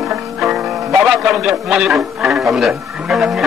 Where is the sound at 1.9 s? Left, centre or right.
Centre.